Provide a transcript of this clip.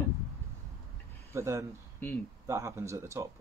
But then that happens at the top.